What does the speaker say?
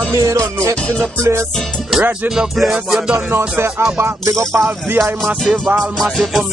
I mean, X in the place, Reg in the place, you don't know, say Abba, big up all VI massive, all massive from.